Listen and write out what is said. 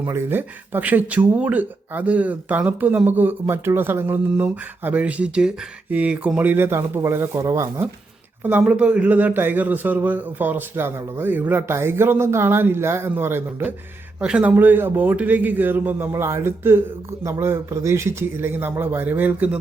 കുമളിയിൽ. പക്ഷേ ചൂട്, അത് തണുപ്പ് നമുക്ക് മറ്റുള്ള സ്ഥലങ്ങളിൽ നിന്നും അപേക്ഷിച്ച് ഈ കുമളിയിലെ തണുപ്പ് വളരെ കുറവാണ്. അപ്പോൾ നമ്മളിപ്പോൾ ഉള്ളത് ടൈഗർ റിസർവ് ഫോറസ്റ്റിലാണുള്ളത്. ഇവിടെ ടൈഗറൊന്നും കാണാനില്ല എന്ന് പറയുന്നുണ്ട്. പക്ഷെ നമ്മൾ ബോട്ടിലേക്ക് കയറുമ്പോൾ നമ്മൾ അടുത്ത് നമ്മൾ പ്രതീക്ഷിച്ച് ഇല്ലെങ്കിൽ നമ്മളെ വരവേൽക്കുന്നത്.